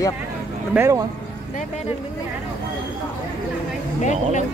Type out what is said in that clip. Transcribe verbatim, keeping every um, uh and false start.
Bé đúng không? Bé bé đang đứng đấy. Bé cũng đang.